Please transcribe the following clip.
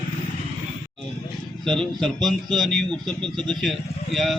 सरपंच आणि उपसरपंच सदस्य या.